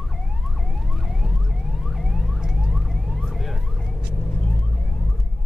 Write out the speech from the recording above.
There.